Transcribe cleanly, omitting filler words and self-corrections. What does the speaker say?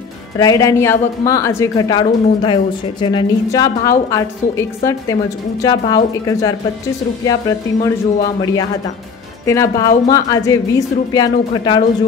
રાયડાની આવકમાં આજે ઘટાડો નોંધાયો છે, જેના નીચા ભાવ 861 તેમજ ઊંચા ભાવ 1025 રૂપિયા પ્રતિમણ જોવા મળ્યા હતા. તેના ભાવમાં આજે 20 રૂપિયાનો ઘટાડો જોવા.